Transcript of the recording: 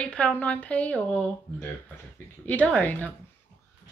£3 9p or? No, I don't think you don't.